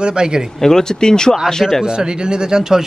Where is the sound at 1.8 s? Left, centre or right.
Right.